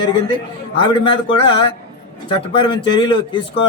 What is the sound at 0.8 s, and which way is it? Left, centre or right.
Speech, centre.